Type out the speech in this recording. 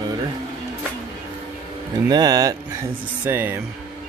Motor. And that is the same.